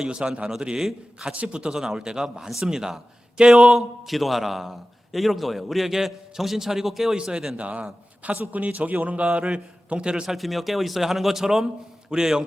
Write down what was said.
유사한 단어들이 같이 붙어서 나올 때가 많습니다. 깨어 기도하라. 이런 거예요. 우리에게 정신 차리고 깨어 있어야 된다. 파수꾼이 적이 오는가를 동태를 살피며 깨어 있어야 하는 것처럼 우리의